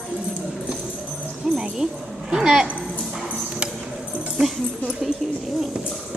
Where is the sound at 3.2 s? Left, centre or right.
Right.